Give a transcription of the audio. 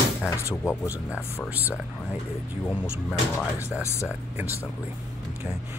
as to what was in that first set, right? You almost memorize that set instantly, okay?